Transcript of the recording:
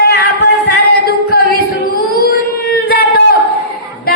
आपण सारे दुःख विसरून जातो.